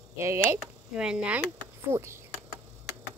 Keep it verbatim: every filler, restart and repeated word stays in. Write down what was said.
Eight, nine, forty.